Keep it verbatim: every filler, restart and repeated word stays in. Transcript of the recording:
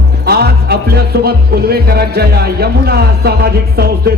आज आपल्यासोबत उलवेकरांच्या या यमुना सामाजिक संस्थे.